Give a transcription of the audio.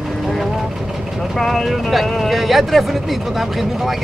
Kijk, jij treft het niet, want hij begint nu gelijk.